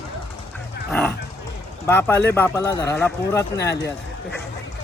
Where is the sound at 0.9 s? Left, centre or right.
Centre.